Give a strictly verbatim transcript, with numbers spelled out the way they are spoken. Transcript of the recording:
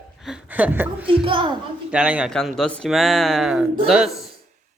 Antika. Gəlin Hakan dost kimə? Dost.